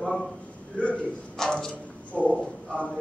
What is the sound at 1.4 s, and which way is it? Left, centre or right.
Speech, centre.